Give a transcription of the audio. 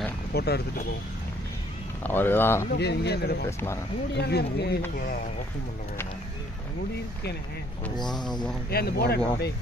Photo எடுத்துட்டு போவோம். அவரு தான் பேசினாங்க. ஓப்பன் பண்ண. மூடி இருக்கேனே. வா வா. அந்த போர்டு.